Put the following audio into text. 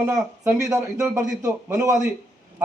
ಸಂವಿಧಾನ ಇದ್ರಲ್ಲಿ ಬರ್ದಿತ್ತು ಮನುವಾದಿ.